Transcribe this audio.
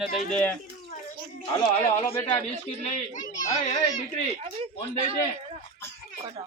દઈ દે. હાલો હાલો હાલો બેટા, બિસ્કિટ લઈ. એ એ દીકરી, ફોન દઈ દે.